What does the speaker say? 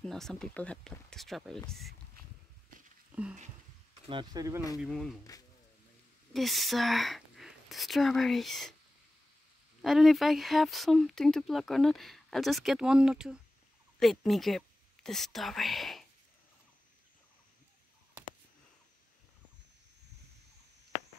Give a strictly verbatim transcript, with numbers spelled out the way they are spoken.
Now some people have plucked the strawberries. These are the strawberries. I don't know if I have something to pluck or not. I'll just get one or two. Let me grab the strawberry.